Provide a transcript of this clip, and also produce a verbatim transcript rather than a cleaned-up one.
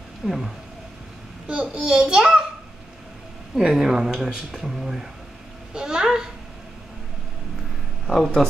Nie ma. Nie jedzie? Nie, nie ma na razie tramwaju. Nie ma? Auta.